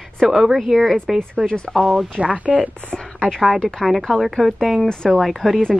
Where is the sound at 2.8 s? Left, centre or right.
Left.